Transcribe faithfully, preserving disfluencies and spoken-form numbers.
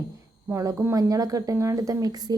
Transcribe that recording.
മുളകും മഞ്ഞളൊക്കെ ഇട്ടുങ്ങാണ്ട് മിക്സിയിൽ.